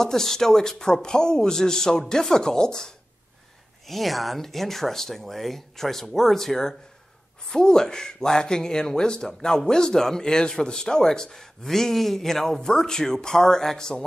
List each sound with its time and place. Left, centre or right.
0.0 s speech: centre
3.8 s speech: centre